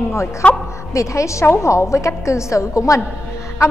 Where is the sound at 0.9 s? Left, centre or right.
Left.